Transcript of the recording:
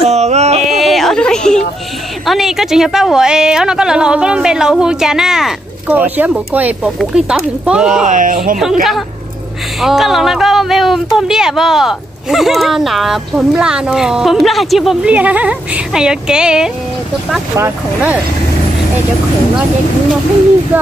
Ê, ở đây có chuyện bao hộ ê, ở nó có lò lò có lông bê lò hu cha nè. Cô sẽ một coi bộ của cái tao hình bó. Không có. Có lòng nó có bê tôm đĩa bò. Nà phấm la nó. Phấm la chứ phấm lia. Hay ok. Tôi bắt khổ đó. Ê, cho khổ nó để nó không.